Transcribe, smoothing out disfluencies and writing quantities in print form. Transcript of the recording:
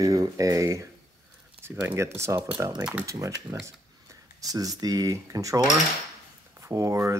See if I can get this off without making too much of a mess. This is the controller for